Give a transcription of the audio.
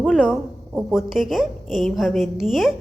উপর থেকে এইভাবে দিয়ে।